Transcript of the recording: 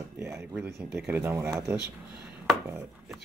Yeah, I really think they could have done without this, but it's